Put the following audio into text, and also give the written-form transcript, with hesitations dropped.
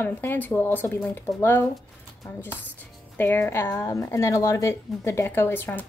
Plans, who will also be linked below, just there. And then a lot of it, the deco is from